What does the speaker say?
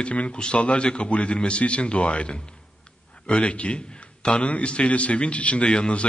Kutsallarca kabul edilmesi için dua edin. Öyle ki Tanrı'nın isteğiyle sevinç içinde yanınıza